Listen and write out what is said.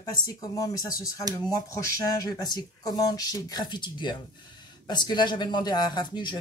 Passer commande, mais ça ce sera le mois prochain. Je vais passer commande chez Graffiti Girl. Parce que là, j'avais demandé à Ravenu, je